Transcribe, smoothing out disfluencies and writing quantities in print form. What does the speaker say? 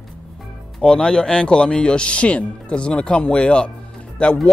Or not your ankle, I mean your shin, because it's going to come way up. That